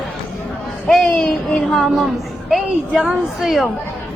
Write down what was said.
Ey ilhamım, ey can suyum.